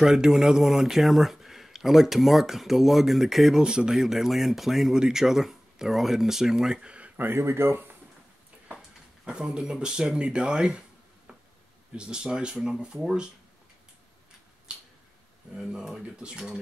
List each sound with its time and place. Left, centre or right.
0.0 s speech: centre
7.2 s speech: right
9.2 s speech: centre
11.9 s speech: centre
14.7 s tick-tock: centre
15.5 s speech: centre